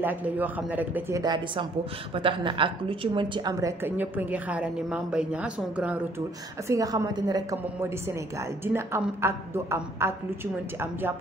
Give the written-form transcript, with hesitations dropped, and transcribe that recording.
Laaj la yoo xam ne rek da cee daal di sampu. Ba tax na ak lu ci mën ci am rek, ñëpp ngi xaarandi Mame Mbaye Niang son grand retour fi nga xamante ne rek moom moo di Sénégal. Dina am ak du am, ak lu ci mën ci am jàpp.